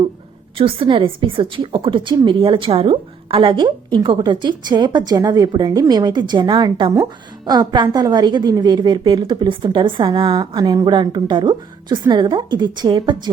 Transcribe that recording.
చూస్తున్న రెసిపీస్ వచ్చి ఒకటి వచ్చి మిరియాల చారు, అలాగే ఇంకొకటి వచ్చి చేప జన వేపుడు అండి. మేమైతే జన అంటాము. ప్రాంతాల వారీగా దీన్ని వేరు వేరు పేర్లతో పిలుస్తుంటారు, సనా అని కూడా అంటుంటారు. చూస్తున్నారు కదా, ఇది చేప.